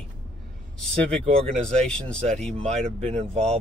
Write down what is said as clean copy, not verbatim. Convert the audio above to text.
Civic organizations that he might have been involved.